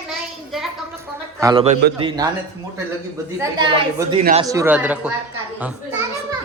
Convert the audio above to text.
નહીં, જરાક અમને કોમેન્ટ. હાલો ભાઈ, બધી નાનેથી મોટે લગી બધી પૈકે લાગે, બધીને આશીર્વાદ રાખો. હા.